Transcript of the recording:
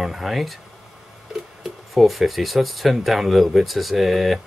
Fahrenheit. 450. So let's turn it down a little bit to say